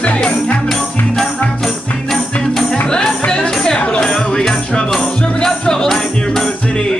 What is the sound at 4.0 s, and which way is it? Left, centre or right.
Speech, centre.